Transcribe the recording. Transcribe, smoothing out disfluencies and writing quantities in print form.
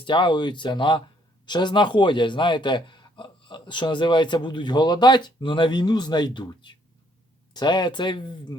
Стягуються на. Ще знаходять, знаєте, що називається, будуть голодать, но на війну знайдуть. Це.